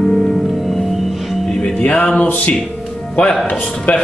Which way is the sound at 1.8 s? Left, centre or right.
Left.